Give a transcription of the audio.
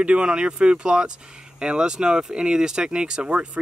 You're doing on your food plots, and let us know if any of these techniques have worked for